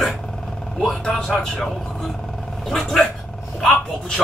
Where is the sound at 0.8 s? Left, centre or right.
Centre.